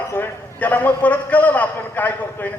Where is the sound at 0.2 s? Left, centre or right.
Left.